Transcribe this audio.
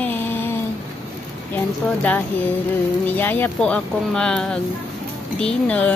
Yan po, dahil niyaya po akong mag-dinner.